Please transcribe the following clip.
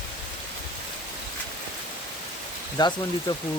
जास्वंदीचं फूल.